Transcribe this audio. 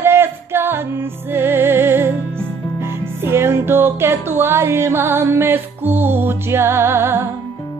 Descanses, siento que tu alma me escucha.